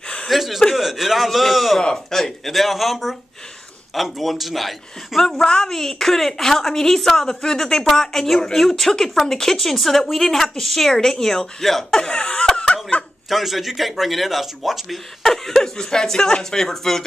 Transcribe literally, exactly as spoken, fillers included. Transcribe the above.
This is good. And I love stuff. Hey, and the Alhambra, I'm going tonight. But Robbie couldn't help. I mean, he saw the food that they brought, and you, you took it from the kitchen so that we didn't have to share, didn't you? Yeah. Yeah. Tony, Tony said, you can't bring it in. I said, watch me. This was Patsy Cline's favorite food.